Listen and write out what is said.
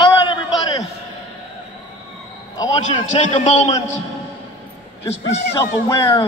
All right, everybody. I want you to take a moment, just be self-aware.